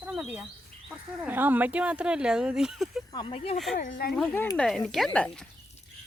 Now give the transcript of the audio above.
ഇത്ര മതിയാ? കുറച്ചുകൂടെ. ആ, അമ്മയ്ക്ക് മാത്രമല്ലേ, അത് മതി. അമ്മയ്ക്ക് മാത്രമല്ല, എല്ലാവരും. അമ്മക്ക് വേണ്ട, എനിക്കണ്ട.